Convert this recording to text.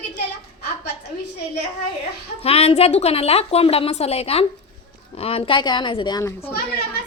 बघितलेला आपाचा विषय लय हाय. हा, आणि जा दुकानाला, कोंबडा मसाला एक आण आणि काय काय आणायचं ते आणायचं. कोंबडा.